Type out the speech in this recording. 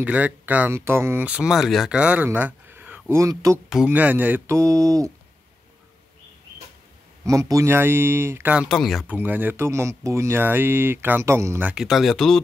Anggrek kantong semar ya, karena untuk bunganya itu mempunyai kantong ya, bunganya itu mempunyai kantong. Nah, kita lihat dulu.